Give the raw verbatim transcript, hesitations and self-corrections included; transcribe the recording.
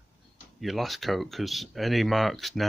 your last coat, 'cause any marks now.